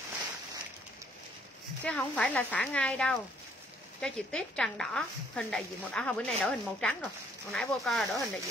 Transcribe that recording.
Chứ không phải là xả ngay đâu. Cho chị Tuyết Trần đỏ, hình đại diện màu đỏ. Không, bữa nay đổi hình màu trắng rồi. Hồi nãy vô coi là đổi hình đại diện.